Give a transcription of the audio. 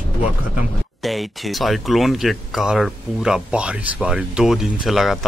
वह खत्म है। Day 2. Cyclone के कारण पूरा बारिश बारिश 2 दिन से लगातार।